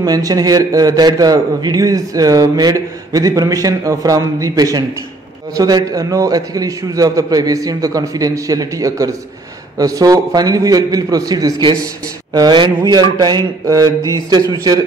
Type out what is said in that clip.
Mention here that the video is made with the permission from the patient, so that no ethical issues of the privacy and the confidentiality occurs. So finally we will proceed this case, and we are tying the stay suture.